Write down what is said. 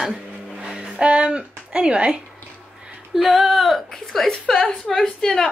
Anyway, look, he's got his first roast dinner.